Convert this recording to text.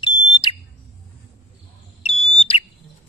(no speech)